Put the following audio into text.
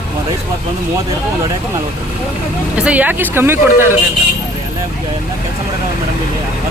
ಒಂದು ರೈಸ್ ಬಾತ್ ಬಂದು 35 ರೂಪಾಯಿ, ಒಂದು ವಡೆ 40 ರೂಪಾಯಿ. ಸರ್, ಯಾಕೆ ಇಷ್ಟು ಕಮ್ಮಿ ಕೊಡ್ತಾ ಇರೋದು ಅಂತ? ಅಂದರೆ ಎಲ್ಲ ಎಲ್ಲ ಕೆಲಸ ಮಾಡೋರು ಮೇಡಮ್ ಇಲ್ಲಿ.